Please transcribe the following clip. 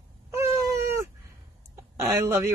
I love you.